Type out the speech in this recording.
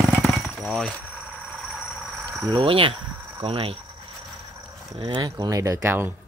Rồi lúa nha, con này. Con này đời cao.